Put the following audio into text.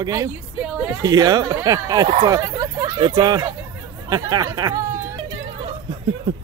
Game? At UCLA? Yep. It's on.